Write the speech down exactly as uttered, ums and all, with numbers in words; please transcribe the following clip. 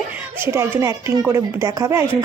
সেটা একজন অ্যাক্টিং করে দেখাবে, একজন।